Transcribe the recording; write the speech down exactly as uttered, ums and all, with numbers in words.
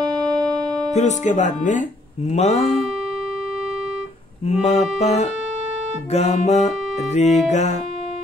फिर उसके बाद में मा मा पा गा मा रे गा।